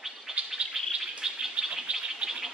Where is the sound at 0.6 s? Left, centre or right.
Right.